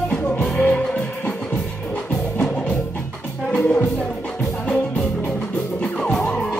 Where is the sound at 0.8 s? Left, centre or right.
Centre.